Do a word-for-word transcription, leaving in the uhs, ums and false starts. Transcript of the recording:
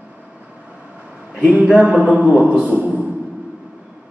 Hingga menunggu waktu subuh.